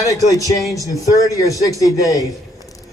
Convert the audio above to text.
Radically changed in 30 or 60 days.